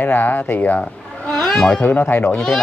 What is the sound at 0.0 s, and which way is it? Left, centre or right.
Speech, left.